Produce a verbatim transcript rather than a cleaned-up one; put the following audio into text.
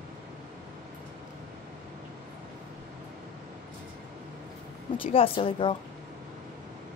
What you got, silly girl?